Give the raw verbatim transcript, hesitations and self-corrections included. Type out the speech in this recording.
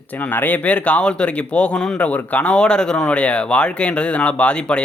சரிங்களா? நிறைய பேர் காவல்துறைக்கு போகணுன்ற ஒரு கனவோடு இருக்கிறவங்களுடைய வாழ்க்கைன்றது இதனால் பாதிப்படைய.